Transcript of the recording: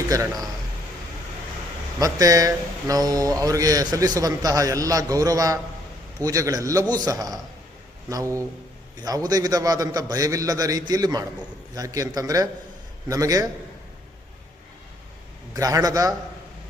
ಕರಣ ಮತ್ತು ನಾವು ಅವರಿಗೆ ಸಲ್ಲಿಸುವಂತಹ ಎಲ್ಲ ಗೌರವ ಪೂಜೆಗಳೆಲ್ಲವೂ ಸಹ ನಾವು ಯಾವುದೇ ವಿಧವಾದಂಥ ಭಯವಿಲ್ಲದ ರೀತಿಯಲ್ಲಿ ಮಾಡಬಹುದು. ಯಾಕೆ ಅಂತಂದರೆ ನಮಗೆ ಗ್ರಹಣದ.